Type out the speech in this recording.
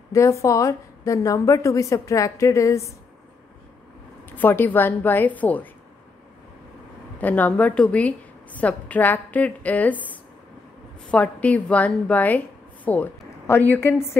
Therefore, the number to be subtracted is 41 by 4. The number to be subtracted is 41 by 4. Or you can say